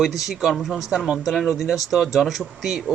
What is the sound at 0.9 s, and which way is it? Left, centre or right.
Speech, centre.